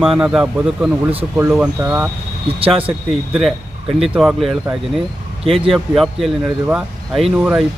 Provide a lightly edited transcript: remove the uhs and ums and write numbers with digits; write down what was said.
ಅಭಿಮಾನದ ಬದುಕನ್ನು ಉಳಿಸಿಕೊಳ್ಳುವಂತಹ ಇಚ್ಛಾಶಕ್ತಿ ಇದ್ದರೆ ಖಂಡಿತವಾಗ್ಲೂ ಹೇಳ್ತಾ ಇದ್ದೀನಿ, ಕೆಜಿಎಫ್ ವ್ಯಾಪ್ತಿಯಲ್ಲಿ ನಡೆದಿರುವ 500.